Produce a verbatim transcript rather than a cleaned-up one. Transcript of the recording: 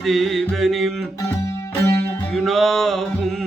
Benim günahım.